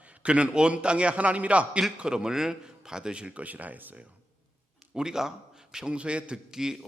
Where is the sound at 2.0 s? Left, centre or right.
Centre; by 4.1 s right.